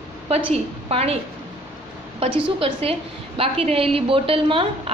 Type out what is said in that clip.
પછી શું કરશે? બાકી રહેલી બોટલમાં.